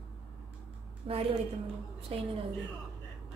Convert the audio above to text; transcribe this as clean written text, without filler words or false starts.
Nggak adil itu, teman. Saya ini lagi.